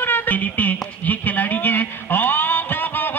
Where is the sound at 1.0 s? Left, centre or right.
Left.